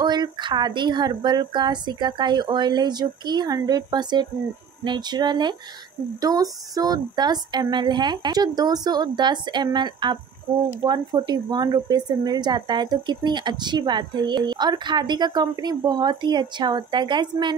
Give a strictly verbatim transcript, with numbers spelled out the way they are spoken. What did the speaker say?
Oil khadi herbal का shikakai oil है जो कि hundred percent natural है। दो सौ दस एम एल है, जो दो सौ दस एम एल आपको one forty one रुपये से मिल जाता है, तो कितनी अच्छी बात है ये। और खादी का कंपनी बहुत ही अच्छा होता है गाइस। मैंने।